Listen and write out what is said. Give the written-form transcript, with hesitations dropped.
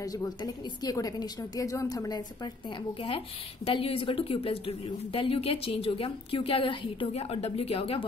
Energy बोलते हैं। लेकिन इसकी एक और डेफिनेशन होती है जो हम थर्मोडायनेमिक्स से पढ़ते हैं, वो क्या है, del U is equal to Q plus W। Del U क्या चेंज हो गया, क्यू क्या हीट हो गया और डब्ल्यू क्या हो गया,